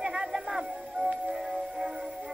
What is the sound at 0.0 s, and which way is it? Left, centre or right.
Music, centre.